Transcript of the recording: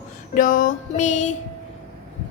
โด มี